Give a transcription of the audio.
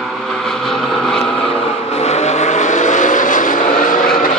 (no speech)